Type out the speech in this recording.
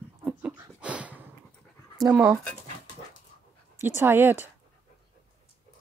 No more. You're tired.